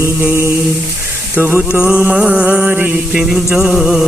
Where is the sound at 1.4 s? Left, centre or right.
Right.